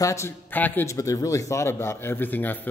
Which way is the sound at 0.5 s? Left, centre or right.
Left.